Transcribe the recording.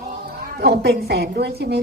โอ้เป็นแสนด้วยใช่ไหม